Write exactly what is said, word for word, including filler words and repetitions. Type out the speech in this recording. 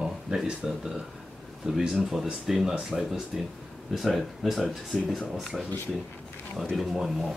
That is the, the, the reason for the stain, uh, saliva stain. That's why, that's why I say these are all saliva stain, are getting more and more.